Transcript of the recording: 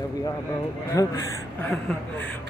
We are broke.